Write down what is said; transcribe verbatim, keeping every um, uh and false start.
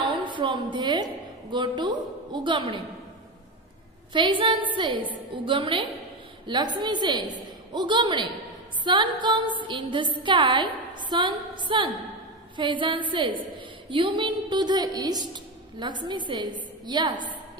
Down from there, go to Ugamne. Faizan says, Ugamne? Lakshmi says, Ugamne. Sun comes in the sky, sun, sun. Faizan says, you mean to the east? Lakshmi says, yes.